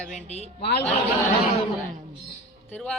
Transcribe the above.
வேண்டி திருவா.